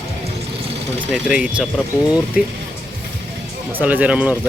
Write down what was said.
ನೋಡಿ ಸ್ನೇಹಿತರೆ, ಈ ಚಪ್ರ ಪೂರ್ತಿ ಮಸಾಲೆ ಜಯರಾಮಣ್ಣವ್ರದ್ದೇ.